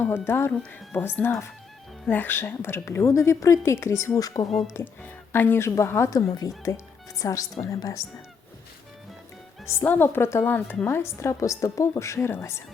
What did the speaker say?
Дару, бо знав, легше верблюдові пройти крізь вушко голки, аніж багатому війти в Царство Небесне. Слава про талант майстра поступово ширилася.